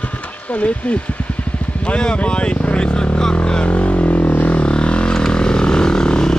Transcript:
Kan net nie. Nee, maar hy is 'n kakker.